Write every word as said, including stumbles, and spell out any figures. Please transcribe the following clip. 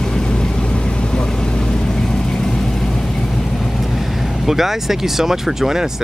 Well guys, thank you so much for joining us today.